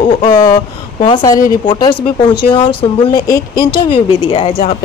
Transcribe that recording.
बहुत सारे रिपोर्टर्स भी पहुंचे हैं और सुम्बुल ने एक इंटरव्यू भी दिया है जहां पे।